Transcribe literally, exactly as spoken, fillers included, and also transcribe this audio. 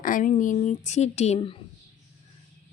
আমি নিয়ে নিচ্ছি ডিম।